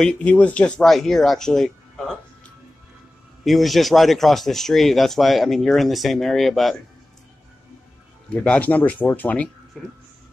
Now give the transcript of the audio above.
He was just right here, actually. Huh? He was just right across the street. That's why, I mean, you're in the same area, but your badge number is 420. Mm-hmm.